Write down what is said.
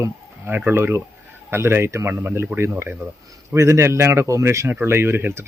ആയിട്ടുള്ള ഒരു നല്ലൊരു ഐറ്റമാണ് മഞ്ഞൾപ്പൊടി എന്ന് പറയുന്നത്. അപ്പോൾ ഇതിൻ്റെ എല്ലാം കൂടെ കോമ്പിനേഷനായിട്ടുള്ള ഈ ഒരു ഹെൽത്ത്